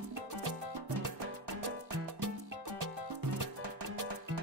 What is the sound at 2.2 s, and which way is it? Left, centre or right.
Music, right.